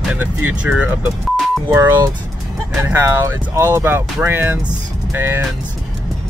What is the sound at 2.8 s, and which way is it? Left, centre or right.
Speech, right.